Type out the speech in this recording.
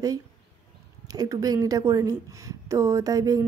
একটু বেগনিটা করে নিই। তো তাই বেগনি।